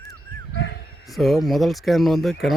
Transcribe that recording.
So முதல் scan வந்து கிணறு.